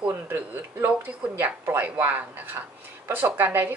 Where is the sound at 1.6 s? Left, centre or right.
Right.